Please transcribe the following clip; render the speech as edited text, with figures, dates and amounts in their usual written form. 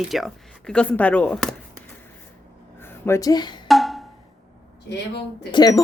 그것은 바로 뭐였지? 재봉틀.